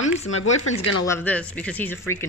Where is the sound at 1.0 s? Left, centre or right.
Centre.